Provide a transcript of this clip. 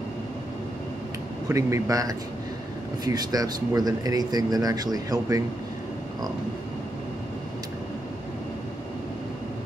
Putting me back a few steps more than anything than actually helping.